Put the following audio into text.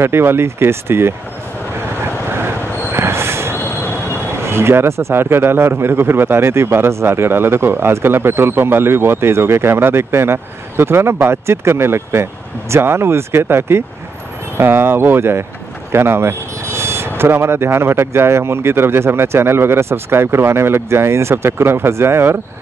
घटी वाली केस थी ये। 1160 का डाला और मेरे को फिर बता रही थी 1260 का डाला। देखो आजकल ना पेट्रोल पंप वाले भी बहुत तेज़ हो गए, कैमरा देखते हैं ना तो थोड़ा ना बातचीत करने लगते हैं जानबूझ के, ताकि वो हो जाए, क्या नाम है, थोड़ा हमारा ध्यान भटक जाए, हम उनकी तरफ जैसे अपना चैनल वगैरह सब्सक्राइब करवाने में लग जाएं, इन सब चक्करों में फंस जाएं और।